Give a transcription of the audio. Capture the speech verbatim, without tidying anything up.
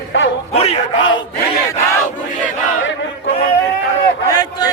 ঘুরিয়ে দাও, ঘুরিয়ে দাও, ঘুরিয়ে দাও।